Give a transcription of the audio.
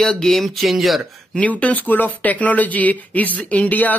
A game changer. Newton School of Technology is India's